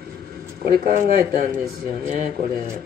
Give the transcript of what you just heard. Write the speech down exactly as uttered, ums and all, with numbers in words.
これ考えたんですよね、これ。